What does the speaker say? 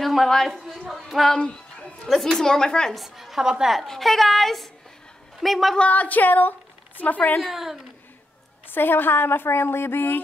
Do with my life. Let's meet some more of my friends. How about that? Hey guys, meet my vlog channel. It's my friend. Say hi to my friend Leah B.